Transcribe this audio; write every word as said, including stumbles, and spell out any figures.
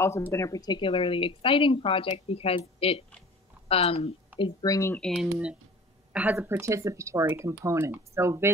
Also been a particularly exciting project because it um, is bringing in, has a participatory component. So